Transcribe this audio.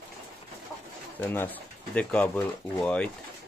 Це у нас Decabel White.